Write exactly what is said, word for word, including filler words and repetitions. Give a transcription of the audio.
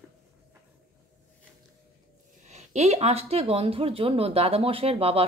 এই আষ্টে গন্ধর জন্য দাদামশাইয়ের বাবা।